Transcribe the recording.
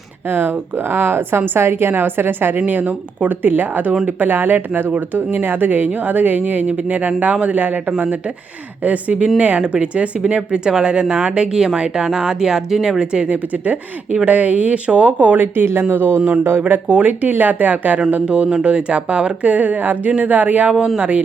സംസാരിക്കാൻ അവസരം ശരണ്യൊന്നും കൊടുത്തില്ല. അതുകൊണ്ട് ഇപ്പോൾ ലാലേട്ടൻ അത് കൊടുത്തു. ഇങ്ങനെ അത് കഴിഞ്ഞു. അത് കഴിഞ്ഞ് പിന്നെ രണ്ടാമത് ലാലേട്ടൻ വന്നിട്ട് സിബിനെയാണ് പിടിച്ചത്. സിബിനെ പിടിച്ച വളരെ നാടകീയമായിട്ടാണ്. ആദ്യം അർജുനെ വിളിച്ചെഴുന്നേൽപ്പിച്ചിട്ട് ഇവിടെ ഈ ഷോ ക്വാളിറ്റി ഇല്ലെന്ന് തോന്നുന്നുണ്ടോ, ഇവിടെ ക്വാളിറ്റി ഇല്ലാത്ത ആൾക്കാരുണ്ടെന്ന് തോന്നുന്നുണ്ടോ എന്ന് വെച്ചാൽ, അപ്പോൾ അവർക്ക് അർജുൻ ഇത് അറിയാമോ എന്നറിയില്ല.